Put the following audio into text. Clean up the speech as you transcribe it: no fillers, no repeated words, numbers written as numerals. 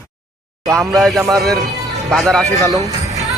তো আমরা এই যে আমাদের বাজার আসি ফেলুম।